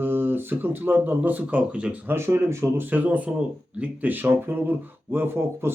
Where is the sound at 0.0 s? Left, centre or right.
Right.